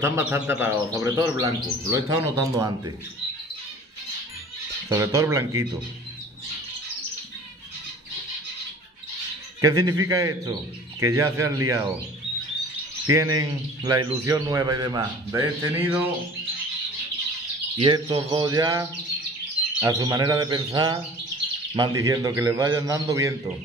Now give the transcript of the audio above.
Están bastante apagados, sobre todo el blanco. Lo he estado notando antes. Sobre todo el blanquito. ¿Qué significa esto? Que ya se han liado. Tienen la ilusión nueva y demás de este nido. Y estos dos ya, a su manera de pensar, van diciendo que les vayan dando viento.